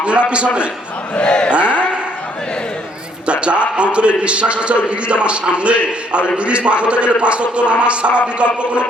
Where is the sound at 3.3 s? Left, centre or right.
Right.